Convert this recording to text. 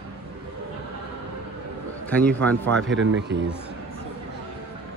Can you find 5 hidden Mickeys?